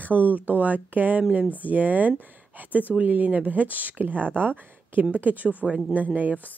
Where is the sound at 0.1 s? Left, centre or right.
Right.